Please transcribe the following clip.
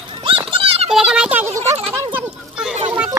ये देखो हमारे त्यागी जी को।